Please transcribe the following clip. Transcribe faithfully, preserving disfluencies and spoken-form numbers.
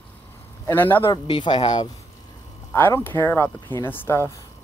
And another beef I have, I don't care about the penis stuff.